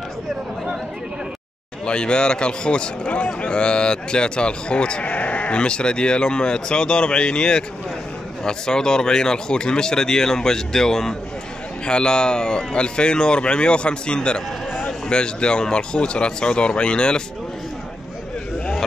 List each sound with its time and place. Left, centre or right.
1.9 s speech: centre